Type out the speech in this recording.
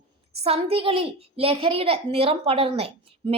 സന്ധ്യകളിൽ ലഹരിയുടെ നിറം പടർന്ന്.